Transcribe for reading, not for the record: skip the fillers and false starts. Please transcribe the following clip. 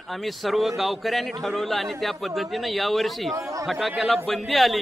आम्ही सर्व गावकऱ्यांनी ठरवलं आणि त्या पद्धतीनं यावर्षी फटाक्याला बंदी आली.